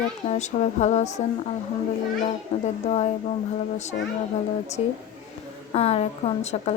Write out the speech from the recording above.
আপনারা সবাই ভালো আছেন। আলহামদুলিল্লাহ, আপনাদের দোয়া এবং ভালোবাসায় আমরা ভালো আছি। আর এখন সকাল।